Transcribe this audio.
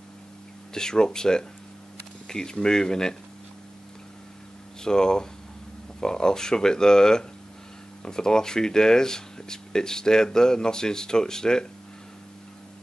Disrupts it, keeps moving it. So I thought I'll shove it there, and for the last few days it's stayed there, nothing's touched it.